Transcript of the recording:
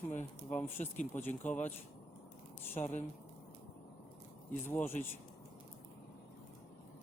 Wam wszystkim podziękować z Szarym i złożyć.